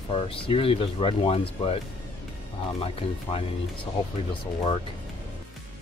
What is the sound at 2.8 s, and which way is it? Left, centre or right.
Speech, left.